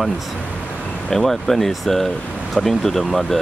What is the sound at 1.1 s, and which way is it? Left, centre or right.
Speech, centre.